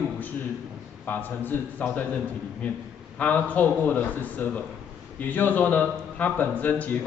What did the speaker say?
不是把程式烧在韧体里面，它透过的是 server，也就是说呢，它本身结。